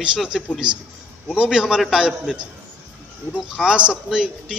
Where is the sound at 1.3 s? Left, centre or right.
Centre.